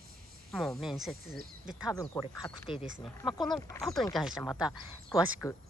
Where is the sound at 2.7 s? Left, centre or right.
Centre.